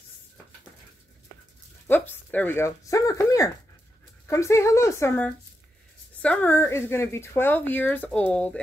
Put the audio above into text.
Whoops, there we go. Summer, come here. Come say hello, Summer. Summer is going to be 12 years old.